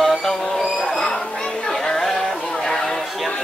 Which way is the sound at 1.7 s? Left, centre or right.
Centre.